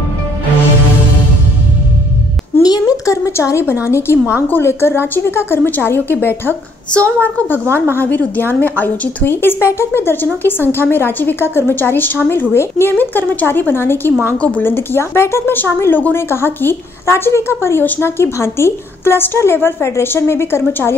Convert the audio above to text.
नियमित कर्मचारी बनाने की मांग को लेकर राजीविका कर्मचारियों की बैठक सोमवार को भगवान महावीर उद्यान में आयोजित हुई। इस बैठक में दर्जनों की संख्या में राजीविका कर्मचारी शामिल हुए। नियमित कर्मचारी बनाने की मांग को बुलंद किया। बैठक में शामिल लोगों ने कहा कि राजीविका परियोजना की भांति cluster level federation में भी कर्मचारियों।